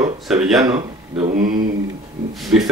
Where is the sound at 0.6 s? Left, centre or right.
Right.